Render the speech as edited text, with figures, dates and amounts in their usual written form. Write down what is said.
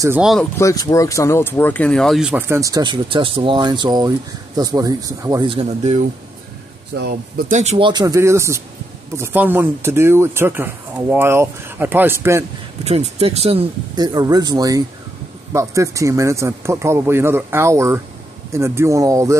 As long as it clicks, works, I know it's working. You know, I'll use my fence tester to test the line, so that's what he's going to do. So, but thanks for watching the video. This was a fun one to do. It took a while. I probably spent between fixing it originally about 15 minutes, and I put probably another hour into doing all this.